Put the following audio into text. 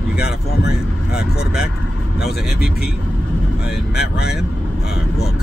You got a former quarterback that was an MVP, and Matt Ryan. Well,